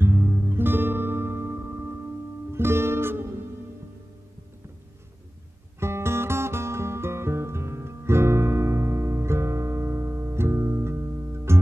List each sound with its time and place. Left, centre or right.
0.0 s music: right
5.8 s music: right